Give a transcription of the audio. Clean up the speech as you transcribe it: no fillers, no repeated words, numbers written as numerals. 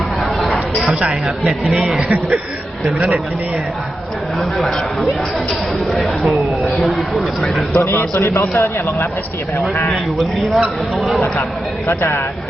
เข้าใจครับ เน็ตที่นี่ เป็นเน็ตที่นี่ เรื่องแฟลช โอ้ ตัวนี้เบราว์เซอร์เนี่ยรองรับ HTML5 อยู่บนนี้แล้วบนโต๊ะแล้ว นะครับ ก็จะ